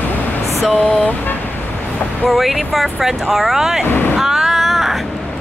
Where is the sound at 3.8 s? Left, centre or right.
Left.